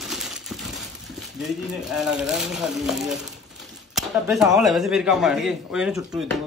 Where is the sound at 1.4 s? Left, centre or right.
Centre.